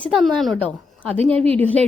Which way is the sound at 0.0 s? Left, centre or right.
Centre.